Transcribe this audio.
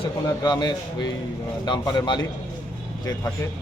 কোনো এক গ্রামে ওই ডাম্পারের মালিক যে থাকে।